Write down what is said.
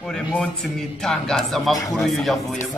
Buri munsi mu itangazamakuru uyu yavuyemo.